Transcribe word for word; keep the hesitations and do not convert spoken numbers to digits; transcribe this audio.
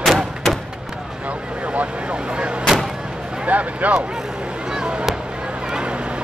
No, come here, watch me. Come here. Davin, no.